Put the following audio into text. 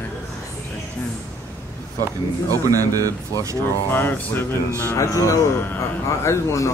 Fucking open-ended flush draw. 4, 5, 7, 9. How'd you know? I just want to know.